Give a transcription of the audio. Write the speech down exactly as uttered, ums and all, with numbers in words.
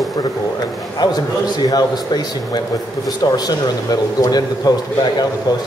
Critical. And I was interested to see how the spacing went with, with the star center in the middle, going into the post and back out of the post.